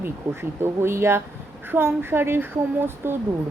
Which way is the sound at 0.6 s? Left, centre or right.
Right.